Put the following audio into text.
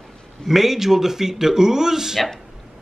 Mage will defeat the Ooze. Yep.